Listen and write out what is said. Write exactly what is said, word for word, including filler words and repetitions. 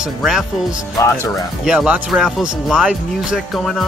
And raffles. Lots of raffles. Yeah, lots of raffles, live music going on.